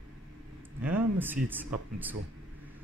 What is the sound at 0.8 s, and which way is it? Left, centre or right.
Speech, centre.